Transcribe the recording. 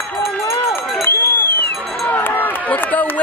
Let's go, Will.